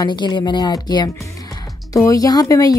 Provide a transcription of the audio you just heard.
के लिए मैंने ऐड किया। तो यहाँ पे मैं।